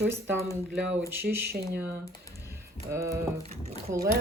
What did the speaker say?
Щось там для очищення колес.